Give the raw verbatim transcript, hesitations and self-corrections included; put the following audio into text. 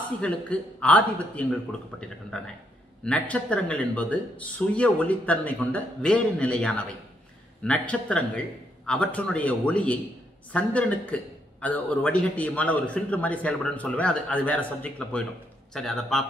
ராசிகளுக்கு ஆதிபத்தியங்கள் கொடுக்கப்பட்டிருக்கின்றன. நட்சத்திரங்கள் என்பது சுய ஒளித்தன்மை கொண்ட வேறு நிலையானவை. நட்சத்திரங்கள் அவற்றினுடைய ஒளியை சந்திரனுக்கு, அது ஒரு வடிகட்டிய மேலே ஒரு ஃபில்டர் மாதிரி செயல்படும்னு சொல்லுவேன். அது அது வேற சப்ஜெக்ட்ல போயிடும். சரி, அதை பார்ப்போம்.